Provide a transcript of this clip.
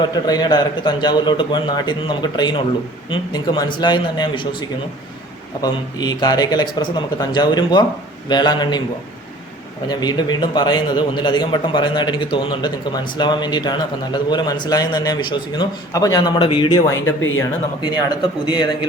ഒറ്റ ട്രെയിനെ ഡയറക്റ്റ് തഞ്ചാവൂരിലോട്ട് പോകാൻ നാട്ടിൽ നിന്ന് നമുക്ക് ട്രെയിനുള്ളൂ. നിങ്ങൾക്ക് മനസ്സിലായെന്ന് തന്നെ ഞാൻ വിശ്വസിക്കുന്നു. അപ്പം ഈ കാരൈക്കൽ എക്സ്പ്രസ് നമുക്ക് തഞ്ചാവൂരും പോവാം, വേളാങ്കണ്ണിയും പോവാം. അപ്പം ഞാൻ വീണ്ടും വീണ്ടും പറയുന്നത് ഒന്നിലധികം വട്ടം പറയുന്നതായിട്ട് എനിക്ക് തോന്നുന്നുണ്ട്, നിങ്ങൾക്ക് മനസ്സിലാവാൻ വേണ്ടിയിട്ടാണ്. അപ്പം നല്ലതുപോലെ മനസ്സിലായെന്ന് തന്നെ ഞാൻ വിശ്വസിക്കുന്നു. അപ്പോൾ ഞാൻ നമ്മുടെ video wind up ചെയ്യുകയാണ്. നമുക്കിനി അടുത്ത പുതിയ ഏതെങ്കിലും